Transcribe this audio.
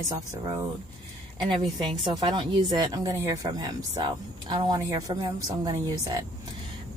Off the road and everything. So if I don't use it, I'm going to hear from him. So I don't want to hear from him, so I'm going to use it.